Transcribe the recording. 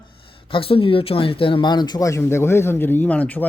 각손질 요청하실 때는 10,000원 추가하시면 되고 회손질은 2만원 추가.